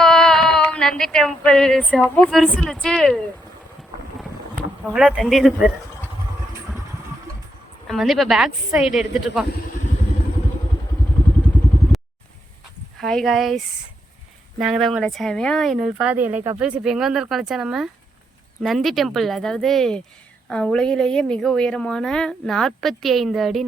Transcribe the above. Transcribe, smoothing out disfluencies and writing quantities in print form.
Nandi temple செம்ம பெருசு வச்சு எவ்வளோ தண்டி இருக்கு. நம்ம வந்து இப்போ பேக் சைடு எடுத்துட்டு இருக்கோம். ஹாய் காய்ஸ், நாங்கள் தான் உங்களை லட்சாமியா என்னோட பாதி எல்லை கப்பல்ஸ். இப்போ எங்கே வந்திருக்கோம் லட்சா? நம்ம நந்தி டெம்பிள், அதாவது உலகிலேயே மிக உயரமான 45 அடி.